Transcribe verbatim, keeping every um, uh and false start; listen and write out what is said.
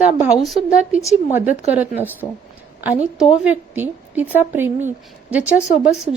भाऊसुद्धा तिची मदत करत नसतो आणि तो व्यक्ती तिचा प्रेमी, ज्याच्यासोबत.